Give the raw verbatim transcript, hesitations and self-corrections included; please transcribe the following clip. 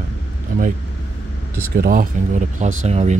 I might just get off and go to Place Saint-Henri.